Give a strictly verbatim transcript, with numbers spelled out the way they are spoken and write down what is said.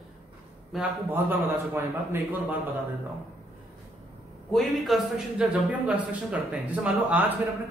मैं आपको बहुत बार बता चुका हूँ ये बात, मैं एक और बार बता देता हूँ। कोई भी कंस्ट्रक्शन, जब भी हम कंस्ट्रक्शन करते हैं, जैसे मान लो आज मैंने अपने।